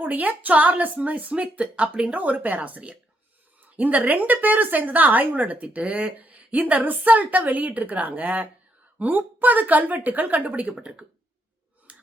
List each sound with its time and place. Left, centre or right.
0.0 s a woman's voice: right
2.1 s a woman's voice: right
10.7 s speech: right